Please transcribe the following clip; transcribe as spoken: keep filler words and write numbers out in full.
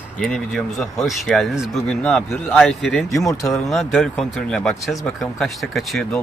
Yeni videomuza hoş geldiniz. Bugün ne yapıyoruz? Ayfer'in yumurtalarına döl kontrolüne bakacağız. Bakalım kaçta kaçı dolu.